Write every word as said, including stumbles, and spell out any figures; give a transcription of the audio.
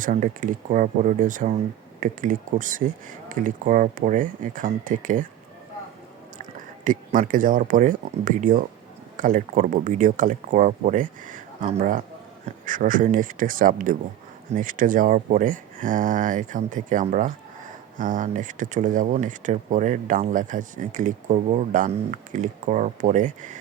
সাউন্ডে click করার পরে audio সাউন্ডে click করছি। ক্লিক করার পরে এখান থেকে টিক মার্কে যাওয়ার পরে ভিডিও কালেক্ট করব। ভিডিও কালেক্ট করার পরে আমরা সরাসরি নেক্সটে চাপ দেব। নেক্সটে যাওয়ার পরে এখান থেকে আমরা নেক্সটে চলে যাব। নেক্সটের পরে ডান লেখায় ক্লিক করব। ডান ক্লিক করার পরে।